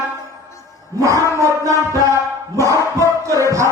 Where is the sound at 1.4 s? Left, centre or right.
Right.